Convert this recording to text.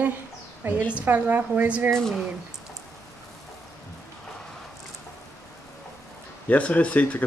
Aí eles falam arroz vermelho. E essa receita que